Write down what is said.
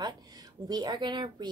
We are going to